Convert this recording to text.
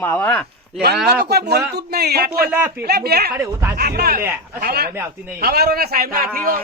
આવે. લે, મંગો તો કોઈ બોલતું જ નહીં. હું બોલે, પેટમાં દુખાડે એવું તાચી રહ્યો લે. આ શરમે આવતી નહીં. હવારોના સાહેબના હાથી.